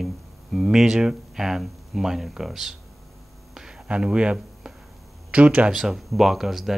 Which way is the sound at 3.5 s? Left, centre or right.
Centre.